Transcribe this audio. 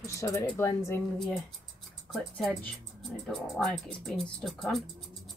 Just so that it blends in with your clipped edge and it don't look like it's been stuck on.